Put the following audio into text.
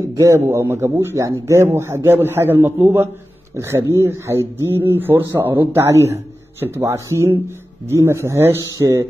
جابوا أو ما جابوش، يعني جابوا الحاجة المطلوبة، الخبير هيديني فرصة أرد عليها عشان تبقوا عارفين دي ما فيهاش.